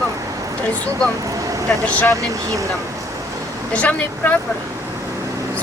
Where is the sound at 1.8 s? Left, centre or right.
Centre.